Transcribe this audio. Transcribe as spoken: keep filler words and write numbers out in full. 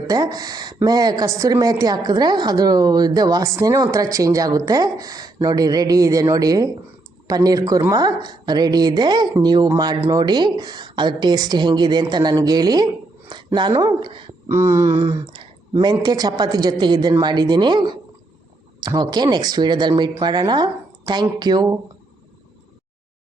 ಮೇ ಕಸ್ತೂರಿ ಮೇಥಿ ಹಾಕಿದ್ರೆ ಅದು ಇದು ವಾಸನೆನೇ ಒಂಥರ ಚೇಂಜ್ ಆಗುತ್ತೆ. ನೋಡಿ, ರೆಡಿ ಇದೆ. ನೋಡಿ, ಪನ್ನೀರ್ ಕುರ್ಮಾ ರೆಡಿ ಇದೆ. ನೀವು ಮಾಡಿ ನೋಡಿ, ಅದು ಟೇಸ್ಟ್ ಹೇಗಿದೆ ಅಂತ ನನಗೆ ಹೇಳಿ. ನಾನು ಮೆಂತ್ಯ ಚಪಾತಿ ಜೊತೆಗೆ ಇದನ್ನು ಮಾಡಿದ್ದೀನಿ. ಓಕೆ, ನೆಕ್ಸ್ಟ್ ವೀಡಿಯೋದಲ್ಲಿ ಮೀಟ್ ಮಾಡೋಣ. Thank you.